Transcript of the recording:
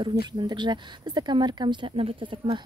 Również także to jest taka marka, myślę, nawet to tak ma.